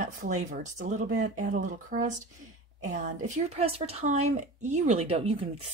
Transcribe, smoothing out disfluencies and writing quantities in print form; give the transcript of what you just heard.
Flavor, just a little bit, add a little crust. And if you're pressed for time, you really don't. You can